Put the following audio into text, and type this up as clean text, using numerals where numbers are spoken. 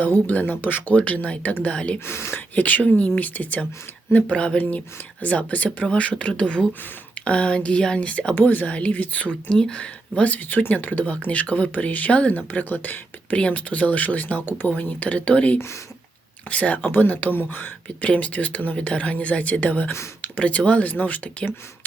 Загублена, пошкоджена і так далі. Якщо в ній містяться неправильні записи про вашу трудову діяльність або взагалі відсутні, у вас відсутня трудова книжка, ви переїжджали, наприклад, підприємство залишилось на окупованій території, все, або на тому підприємстві, установі, де організації, де ви працювали, знову ж таки,